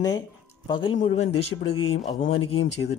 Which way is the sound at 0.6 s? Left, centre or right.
Centre.